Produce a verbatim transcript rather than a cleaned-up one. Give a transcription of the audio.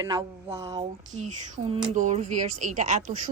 না। ওয়াও, কি সুন্দর ভিউয়ার্স, এইটা এত।